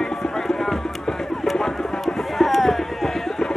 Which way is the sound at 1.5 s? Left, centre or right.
Left.